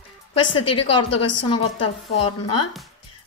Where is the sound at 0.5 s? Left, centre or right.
Left.